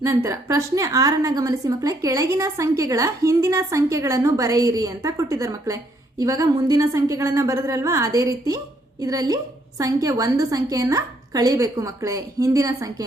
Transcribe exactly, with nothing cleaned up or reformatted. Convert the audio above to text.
ನಂತರ ಪ್ರಶ್ನೆ ಆರನ್ನ ಗಮನಿಸಿ ಮಕ್ಕಳೇ. ಕೆಳಗಿನ ಸಂಖ್ಯೆಗಳ ಹಿಂದಿನ ಸಂಖ್ಯೆಗಳನ್ನು ಬರೆಯಿರಿ ಅಂತ ಕೊಟ್ಟಿದ್ದಾರೆ ಮಕ್ಕಳೇ. ಇವಾಗ ಮುಂದಿನ ಸಂಖ್ಯೆಗಳನ್ನ ಬರೆದ್ರಲ್ವಾ, ಅದೇ ರೀತಿ ಇದರಲ್ಲಿ ಸಂಖ್ಯೆ ಒಂದು ಸಂಖ್ಯೆಯನ್ನ ಕಳಿಬೇಕು ಮಕ್ಕಳೇ, ಹಿಂದಿನ ಸಂಖ್ಯೆ.